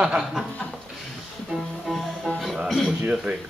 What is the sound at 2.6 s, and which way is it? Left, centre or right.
Speech, centre.